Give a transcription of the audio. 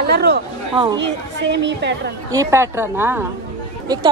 Colour same ಈ pattern. ಈ ಪ್ಯಾಟ್ರನಾ? ಈಗ.